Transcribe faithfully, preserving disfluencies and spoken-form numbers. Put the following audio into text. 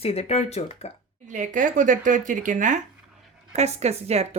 ചെയ്തിട്ട് ഒഴിച്ചു കൊടുക്കുക. ഇതിലേക്ക് കുതിർത്ത് വെച്ചിരിക്കുന്ന കസ്കസ് ചേർത്ത്.